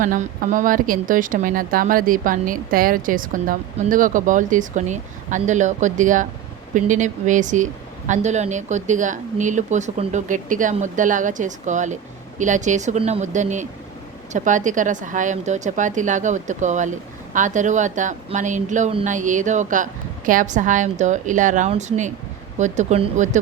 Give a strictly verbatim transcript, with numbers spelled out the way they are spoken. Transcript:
మనం అమ్మవారికి ఎంతో ఇష్టమైన తామర దీపాన్ని తయారు చేసుకుందాం. ముందుగా ఒక బౌల్ తీసుకొని అందులో కొద్దిగా పిండిని వేసి అందులోనే కొద్దిగా నీళ్లు పోసుకుంటూ గట్టిగా ముద్దలాగా చేసుకోవాలి. ఇలా చేసుకున్న ముద్దని చపాతీ కర్ర సహాయంతో చపాతీలాగా ఒత్తుకోవాలి. ఆ తరువాత మన ఇంట్లో ఉన్న ఏదో ఒక క్యాప్ సహాయంతో ఇలా రౌండ్స్ని ఒత్తుకు ఒత్తు.